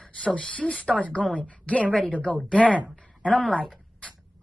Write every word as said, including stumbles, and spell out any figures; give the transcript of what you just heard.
So she starts going, getting ready to go down. And I'm like,